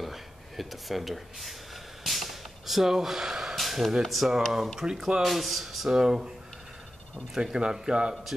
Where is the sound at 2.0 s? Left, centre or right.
Centre.